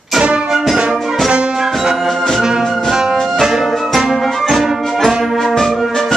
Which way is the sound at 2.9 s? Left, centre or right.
Centre.